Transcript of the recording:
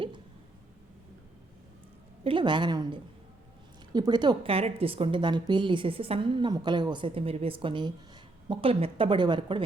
ఇట్లా వేగనే ఉంది. ఇప్పుడైతే ఒక క్యారెట్ తీసుకోండి, దాన్ని పీల్ తీసేసి సన్న ముక్కలుగా కోసైతే మీరు వేసుకొని ముక్కలు మెత్తబడే వరకు కూడా.